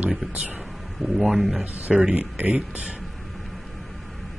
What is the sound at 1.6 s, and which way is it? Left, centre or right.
Speech, right.